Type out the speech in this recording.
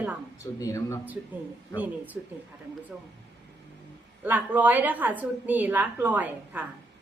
ลัมน์ ชุดนี้น้ำเนาะ ชุดนี้ ครับ นี่ชุดนี้ค่ะท่านผู้ชม หลักร้อยนะคะชุดนี้หลักร้อยค่ะ